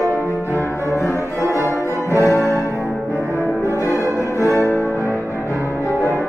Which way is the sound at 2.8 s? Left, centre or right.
Left.